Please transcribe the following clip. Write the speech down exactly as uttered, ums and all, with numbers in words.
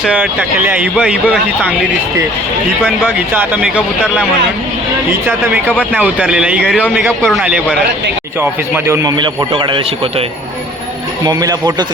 टकल्या. ही बघ, ही बघ कशी चांगली दिसते. ही पण बघ, हिचा आता मेकअप उतरला म्हणून. हिचा आता मेकअपच नाही उतरलेला. ही घरी जाऊन मेकअप करून आले परत. तिच्या ऑफिसमध्ये येऊन मम्मीला फोटो काढायला शिकवतोय. मम्मीला फोटोच.